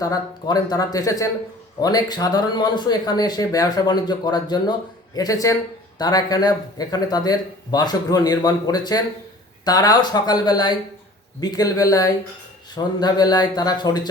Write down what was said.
তারা করেন, তারা তো এসেছেন। অনেক সাধারণ মানুষও এখানে এসে ব্যবসা বাণিজ্য করার জন্য এসেছেন। তারা এখানে এখানে তাদের বাসগৃহ নির্মাণ করেছেন। তারাও সকালবেলায়, বিকেলবেলায়, সন্ধ্যাবেলায় তারা শরীর।